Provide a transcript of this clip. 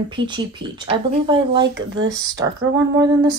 Peachy Peach. I believe I like this darker one more than this.